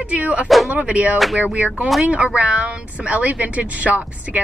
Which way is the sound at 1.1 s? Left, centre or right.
Centre.